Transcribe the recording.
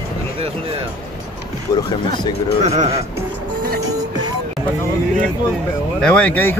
No tienes una idea. Puro GMC, creo. Güey, ¿qué dijo?